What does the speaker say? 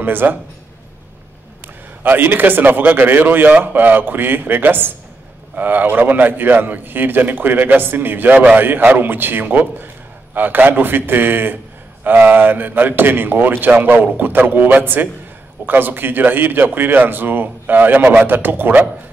Komeza. Iyi ni case navugaga rero ya kuri Legacy. Urabona iri hano hirya ni kuri Legacy, ni ibyabaye, hari umukingo kandi ufite na retaining wall cyangwa urukuta rwubatse, ukaza ukigira hirya kuri iriya nzu y'amabati atukura.